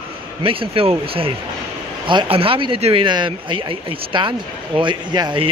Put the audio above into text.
Makes them feel safe. I'm happy they're doing a stand, or